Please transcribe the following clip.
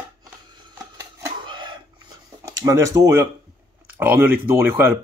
Men det står ju... Ja, nu är det lite dålig skärpa.